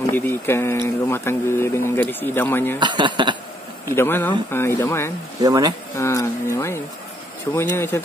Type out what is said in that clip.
Mendirikan rumah tangga dengan gadis idamannya. Idaman tau. Ha, idaman. Idaman eh? Ha, yang main. Cumanya macam